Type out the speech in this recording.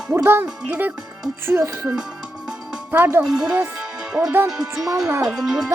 Buradan direkt uçuyorsun. Pardon, burası, oradan uçman lazım. Buradan.